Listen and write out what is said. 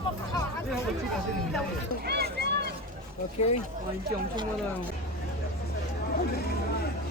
오케이. 아, 인기 엄청 많아요.